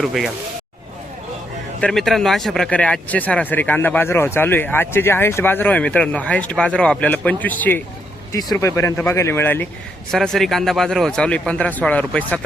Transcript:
रुपये गेला. तर मित्रांनो, अशा प्रकारे आजचे सरासरी कांदा बाजारभाव चालू आहे. आजचे जे हायेस्ट बाजारभाव आहे मित्रांनो, हायेस्ट बाजारभाव आपल्याला 2530 रुपयेपर्यंत बघायला मिळाली. सरासरी कांदा बाजारभाव चालू आहे 15-16 रुपये. 17.